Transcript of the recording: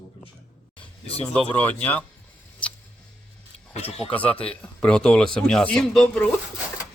І всім доброго дня. Хочу показати, приготувалося м'ясо. Всім доброго.